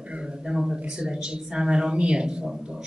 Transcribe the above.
Demokrata Szövetség számára miért fontos?